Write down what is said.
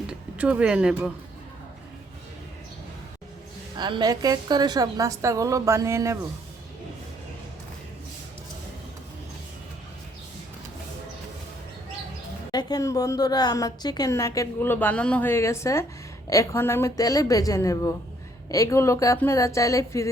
চুবিয়ে নেব। আমি এক এক করে সব নাস্তাগুলো বানিয়ে নেব। দেখেন বন্ধুরা, আমার চিকেন নাগেটগুলো বানানো হয়ে গেছে। এখন আমি তেলে ভেজে নেব। এগুলোকে আপনারা চাইলে ফ্রিজে।